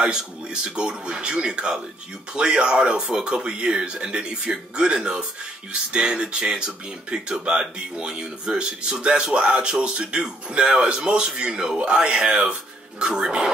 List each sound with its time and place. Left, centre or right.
0.0 s speech: centre